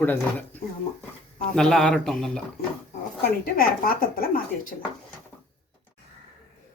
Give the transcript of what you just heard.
கூடாது அதை. ஆமாம். நல்லா ஆறட்டும் நல்லா. ஆஃப் பண்ணிவிட்டு வேறு பாத்திரத்தில் மாற்றி வச்சிடலாம்.